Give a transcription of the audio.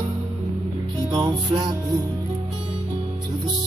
Keep on flapping to the